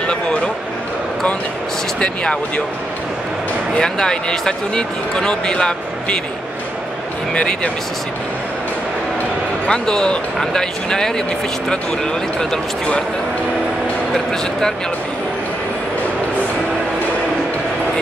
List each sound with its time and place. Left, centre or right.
0.0 s a sound: centre
2.0 s speech: left
3.7 s speech: centre
7.3 s speech: centre
9.7 s speech: centre